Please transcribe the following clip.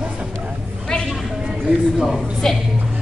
Ready? Sit.